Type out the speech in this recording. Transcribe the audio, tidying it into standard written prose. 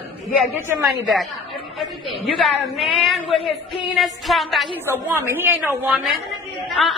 Yeah, get your money back. Everything. You got a man with his penis talking about he's a woman. He ain't no woman.